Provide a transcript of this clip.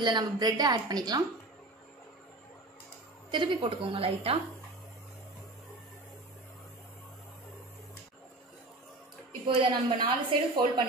இதில் நம்ம ப்ரெட்டை ஆட் பண்ணிக்கலாம். திருப்பி போட்டுக்கோங்க லைட்டாக. இப்போ இதை நம்ம 4 சைடும் ஃபோல்ட் பண்ணி.